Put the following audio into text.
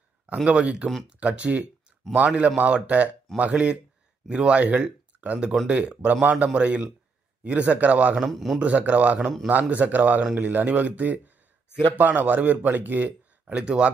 அங்கம் வகிக்கும் கட்சி மாநில மாவட்ட மகளிர் நிர்வாகிகள் கலந்து கொண்டு பிரம்மாண்ட முறையில் இரு சக்கர வாகனம், மூன்று சக்கர வாகனம், நான்கு சக்கர வாகனங்களில் அணிவகுத்து சிறப்பான வரவேற்பு அளித்து.